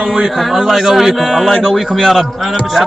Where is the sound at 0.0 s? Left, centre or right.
Centre.